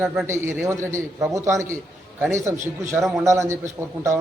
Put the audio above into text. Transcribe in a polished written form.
ఈ రేవంత్ రెడ్డి ప్రభుత్వానికి కనీసం సిగ్గు శరం ఉండాలని చెప్పేసి కోరుకుంటా.